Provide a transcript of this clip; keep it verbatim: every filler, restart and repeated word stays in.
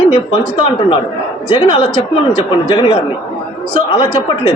నేను పంచుతా అంటున్నాడు జగన్. అలా చెప్పమని చెప్పండి జగన్ గారిని. సో అలా చెప్పట్లేదు.